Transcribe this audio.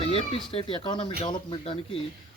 AP state economy development దానికి.